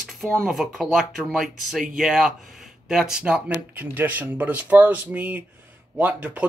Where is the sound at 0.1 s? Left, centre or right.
Centre.